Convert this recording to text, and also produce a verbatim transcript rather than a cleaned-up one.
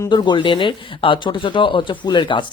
সুন্দর গোল্ডেনের ছোট ছোট হচ্ছে ফুলের গাছ।